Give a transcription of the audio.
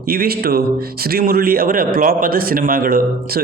ಇವಿಷ್ಟು ಶ್ರೀಮುರಳಿ ಅವರ ಫ್ಲಾಪ್ ಆದ ಸಿನಿಮಾಗಳು. ಸೊ